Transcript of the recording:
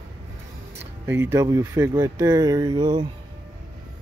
AEW fig right there. There you go.